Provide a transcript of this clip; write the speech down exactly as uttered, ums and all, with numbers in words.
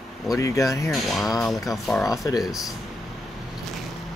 What do you got here? Wow, look how far off it is.